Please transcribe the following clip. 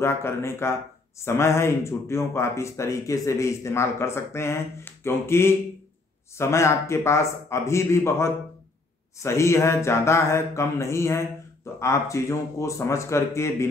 करने का समय है। इन छुट्टियों को आप इस तरीके से भी इस्तेमाल कर सकते हैं, क्योंकि समय आपके पास अभी भी बहुत सही है, ज़्यादा है, कम नहीं है। तो आप चीज़ों को समझ करके।